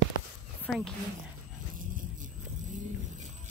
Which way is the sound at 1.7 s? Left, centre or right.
Right.